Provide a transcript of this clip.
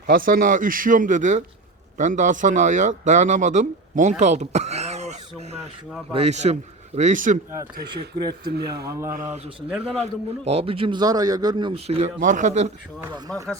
Hasan Ağa üşüyorum dedi. Ben de Hasan Ağa'ya dayanamadım. Mont aldım. Helal olsun be, şuna bak. Reisim, reisim. Ya, teşekkür ettim ya. Allah razı olsun. Nereden aldın bunu? Abicim Zara'ya görmüyor musun ya? Marka Şuna bak. Markası.